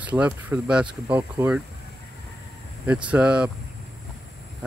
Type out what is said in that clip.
Left for the basketball court. It's I